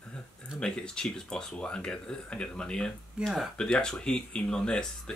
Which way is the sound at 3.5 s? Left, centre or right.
Left.